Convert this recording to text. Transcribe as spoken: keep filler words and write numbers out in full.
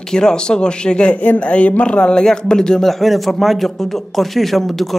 Inkiro, isagoo sheegay in ay marna laga aqbali doono madaxweyne Farmaajo qorshihiisa muddo.